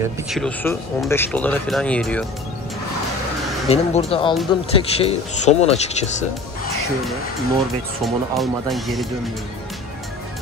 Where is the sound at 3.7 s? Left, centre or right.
Centre.